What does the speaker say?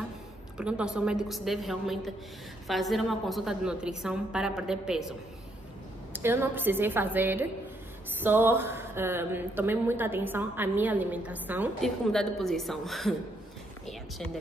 Pergunta ao seu médico se deve realmente fazer uma consulta de nutrição para perder peso. Eu não precisei fazer, só tomei muita atenção à minha alimentação. Tive que mudar de posição. Yeah, deixa eu.